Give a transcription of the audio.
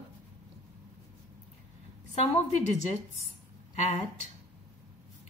Sum of the digits at